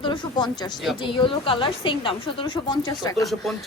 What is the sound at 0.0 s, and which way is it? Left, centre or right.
A woman's voice, centre.